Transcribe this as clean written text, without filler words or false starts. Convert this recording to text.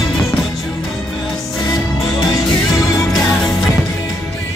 What your old pal said, boy, you've got a friend in me.